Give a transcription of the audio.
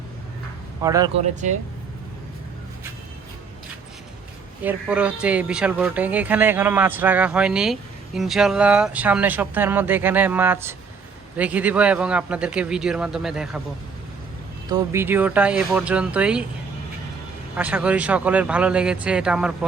Order করেছে। এরপরে হচ্ছে এই বিশাল বড় ট্যাঙ্ক, এখানে এখনো মাছ রাখা হয়নি। ইনশাল্লাহ সামনের সপ্তাহের মধ্যে এখানে মাছ রেখে দিব এবং আপনাদেরকে ভিডিওর মাধ্যমে দেখাবো। তো ভিডিওটা এ পর্যন্তই, আশা করি সকলের ভালো লেগেছে। এটা আমার।